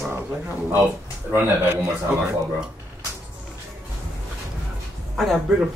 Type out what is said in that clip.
Like, how Oh, run that back one more time, my fault, bro. I got bigger.